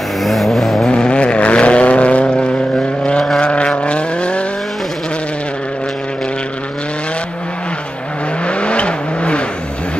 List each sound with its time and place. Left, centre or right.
0.2 s vehicle: centre
0.8 s vehicle: left
8.5 s vehicle: left